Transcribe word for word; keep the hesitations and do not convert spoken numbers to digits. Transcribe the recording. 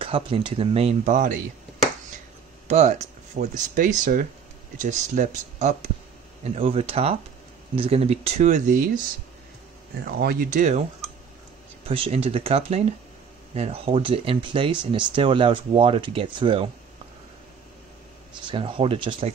Coupling to the main body. But for the spacer, it just slips up and over top. And there's gonna be two of these, and all you do is you push it into the coupling, and it holds it in place, and it still allows water to get through. It's just gonna hold it just like